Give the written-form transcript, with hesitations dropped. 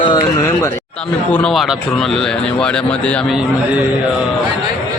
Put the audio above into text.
November. आता आम्ही पूर्ण वाडा फिरून आलेलो आहे आणि वाड्यामध्ये आम्ही म्हणजे.